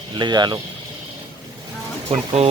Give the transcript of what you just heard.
เรือลูก คุณปู